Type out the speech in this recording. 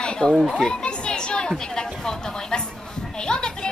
応援メッセージを読んでいただこうと思います。読んでくれ。